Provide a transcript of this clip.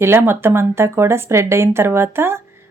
ఇలా మొత్తం అంతా కూడా స్ప్రెడ్ అయిన తర్వాత.